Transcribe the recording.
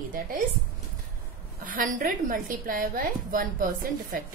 That is 100 multiplied by 1% defective.